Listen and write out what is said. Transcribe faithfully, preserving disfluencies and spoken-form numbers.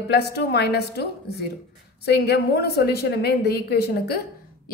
Plus two minus two zero. So இங்கே மூணு சொல்யூஷனுமே இந்த ஈக்குவேஷனுக்கு.